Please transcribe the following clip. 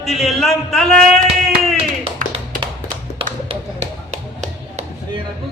எல்லாம் தலை.